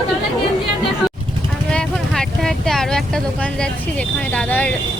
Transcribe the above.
আমরা এখন হাঁটতে হাঁটতে আরও একটা দোকান যাচ্ছি, যেখানে দাদার।